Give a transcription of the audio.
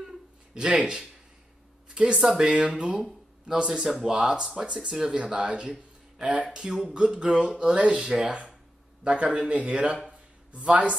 Gente, fiquei sabendo, não sei se é boatos, pode ser que seja verdade, que o Good Girl Légère da Carolina Herrera vai